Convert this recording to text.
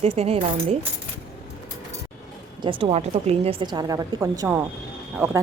చేస్తేనే ఇలా ఉంది. జస్ట్ వాటర్తో క్లీన్ చేస్తే చాలు కాబట్టి కొంచెం ఒకదాని.